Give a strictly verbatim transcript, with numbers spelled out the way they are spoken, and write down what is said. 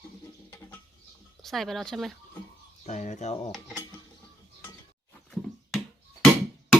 ใส่ไปแล้วใช่ไหม ใส่แล้วจะเอาออก